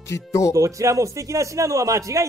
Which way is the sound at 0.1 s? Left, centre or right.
Left.